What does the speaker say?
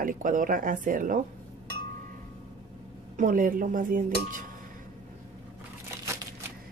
Licuadora a hacerlo. Molerlo, más bien dicho.